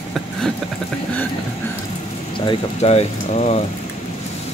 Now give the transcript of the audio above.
ໃຈ ຂອບໃຈ.